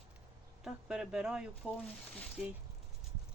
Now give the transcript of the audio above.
Так перебираю повністю всій.